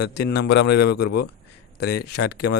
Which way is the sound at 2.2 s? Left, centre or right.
Left.